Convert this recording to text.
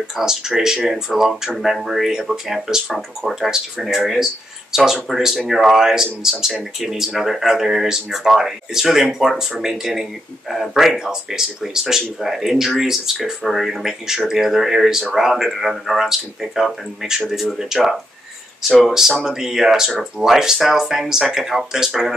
Concentration, for long-term memory, hippocampus, frontal cortex, different areas. It's also produced in your eyes and some say in the kidneys and other areas in your body. It's really important for maintaining brain health, basically, especially if you've had injuries. It's good for making sure the other areas around it and other neurons can pick up and make sure they do a good job. So some of the sort of lifestyle things that can help this, but I'm going